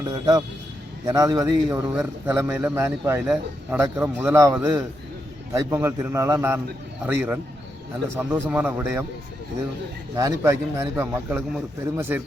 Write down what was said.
கேட்டால் ஜனாதிபதி ஒருவர் தலைமையில் மானிப்பாயில் நடக்கிற முதலாவது தைப்பொங்கல் திருநாளாக நான் அறிகிறேன். நல்ல சந்தோஷமான விடயம் இது. மேனிப்பாய்க்கும் மானிப்பாய் மக்களுக்கும் ஒரு பெருமை.